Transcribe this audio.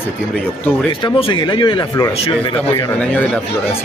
Septiembre y octubre. Estamos en el año de la floración. Estamos en el año de la floración.